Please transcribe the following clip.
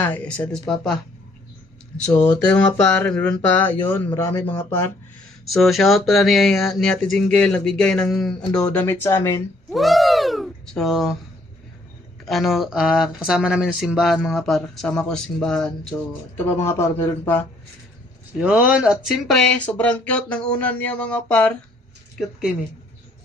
Isa this papa. So, ito yung mga par, meron pa, yun, marami mga par. So, shout out pala ni Ate Jingle, nagbigay ng ano, damit sa amin. So, ano, kasama namin sa simbahan mga par. Kasama ko sa simbahan. So, ito pa mga par, meron pa. So, yun, at siyempre, sobrang cute ng unan niya mga par. Cute kami.